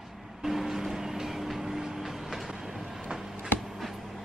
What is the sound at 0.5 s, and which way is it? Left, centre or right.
Music, centre.